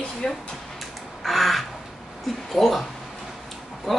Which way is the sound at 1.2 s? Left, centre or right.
Centre.